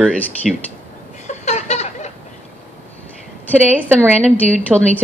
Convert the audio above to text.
Is cute. Today, some random dude told me to